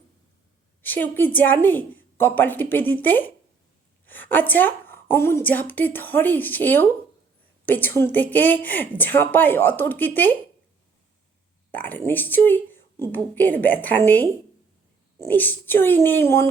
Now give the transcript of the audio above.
সেও কি জানে কপাল টিপে দিতে? আচ্ছা, অমন জাপটে ধরে সেও পেছন থেকে ঝাঁপায় অতর্কিতে? তার নিশ্চয়ই বুকের ব্যথা নেই, নিশ্চয়ই নেই মন।